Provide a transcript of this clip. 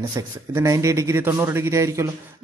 X. ഇത് 90 degree 90 degree ആയിരിക്കുമല്ലോ.